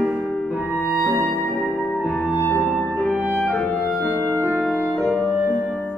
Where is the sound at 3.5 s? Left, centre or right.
Left.